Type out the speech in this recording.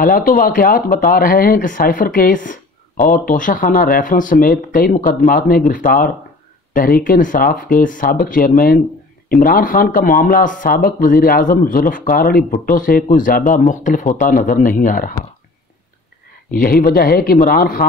हालात वाक़यात बता रहे हैं कि साइफर केस और तोशाखाना रेफरेंस समेत कई मुकदमात में गिरफ्तार तहरीक इंसाफ के साबिक चेयरमैन इमरान खान का मामला साबिक वज़ीर आज़म ज़ुल्फ़िकार अली भुट्टो से कोई ज़्यादा मुख्तलिफ होता नज़र नहीं आ रहा। यही वजह है कि इमरान खान।